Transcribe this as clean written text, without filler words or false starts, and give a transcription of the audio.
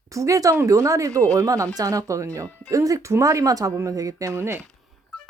부계정 묘나리도 얼마 남지 않았거든요. 은색 두 마리만 잡으면 되기 때문에.